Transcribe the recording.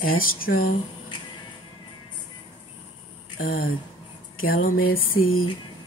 Astro, Gallomancy.